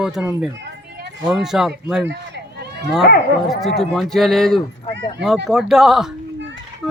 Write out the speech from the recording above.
పోతున్నాం మేము. అవును సార్, మేము మా పరిస్థితి మంచిగా లేదు. మా పడ్డా.